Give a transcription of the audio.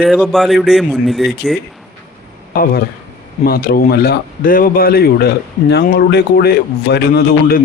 ദേവബാലയുടെ മുന്നിലേക്ക് അവർ. മാത്രവുമല്ല, ദേവബാലയോട് ഞങ്ങളുടെ കൂടെ വരുന്നതുകൊണ്ട്.